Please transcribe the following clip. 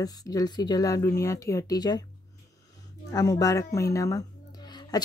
જલ્દથી જલ્દ આ દુનિયાથી હટી જાય આ મુબારક મહિનામાં.